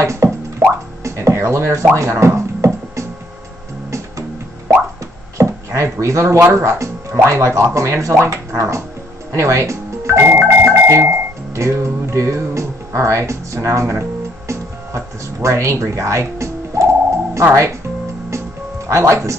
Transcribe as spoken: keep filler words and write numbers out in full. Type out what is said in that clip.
Like an air limit or something? I don't know. Can, can I breathe underwater? I, am I like Aquaman or something? I don't know. Anyway, do, do, do, do. Alright, so now I'm gonna collect this red angry guy. Alright. I like this.